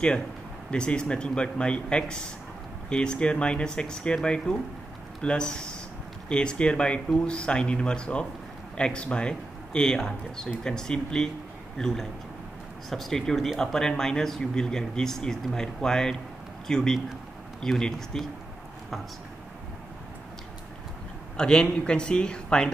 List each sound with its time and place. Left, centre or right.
0.7 s speech: centre
21.4 s speech: centre